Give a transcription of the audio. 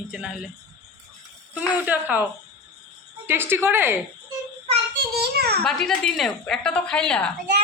নিচে নাহলে। তুমি ওটা খাও, টেস্টি করে। বাটিটা দিনে একটা তো খাইলা।